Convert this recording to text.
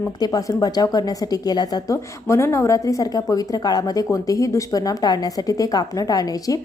बचाव करण्यासाठी केला जातो. म्हणून नवरात्रीसारख्या पवित्र काळामध्ये कोणतेही दुष्परिणाम टाळण्यासाठी ते कापणं टाळण्याची.